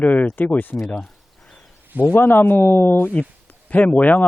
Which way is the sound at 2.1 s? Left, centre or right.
Left.